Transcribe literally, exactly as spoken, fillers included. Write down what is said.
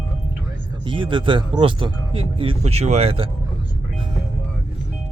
Їдете просто і відпочиваєте.